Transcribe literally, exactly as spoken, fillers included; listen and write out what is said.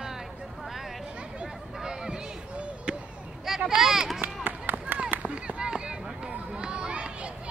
Good pitch.